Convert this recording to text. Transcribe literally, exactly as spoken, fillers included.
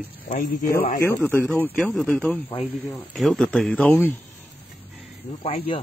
Quay video lại. Kéo, kéo từ từ thôi, kéo từ từ thôi. Quay video lại. Kéo từ từ thôi. Nó quay chưa?